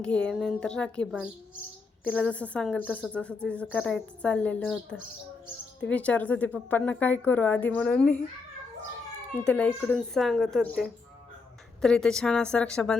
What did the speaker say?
घे, नंतर राखी बांध. तिला जसं सांगेल तसं तसं तिचं करायचं चाललेलं होतं. ते विचारत होते पप्पांना काय करू आधी म्हणून मी तिला इकडून सांगत होते. तर इथे छान असं रक्षाबंधन.